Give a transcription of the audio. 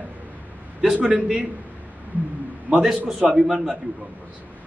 त्यसको निम्ति मधेसको स्वाभिमान माथि उठाउनुपर्छ।